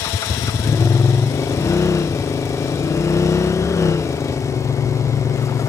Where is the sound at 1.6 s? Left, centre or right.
Left.